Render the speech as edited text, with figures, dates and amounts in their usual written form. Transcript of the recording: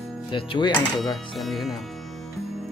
Giờ chuối ăn thử coi xem như thế nào.